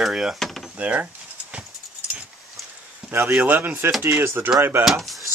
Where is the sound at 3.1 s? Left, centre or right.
Right.